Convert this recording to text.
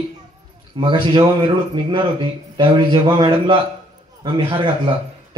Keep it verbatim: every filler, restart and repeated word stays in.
मगाशी जेव्हा मिरवणूक निघणार होती, त्यावेळी जेव्हा मॅडमला आम्ही हार घातला.